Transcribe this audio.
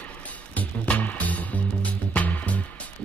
(no speech)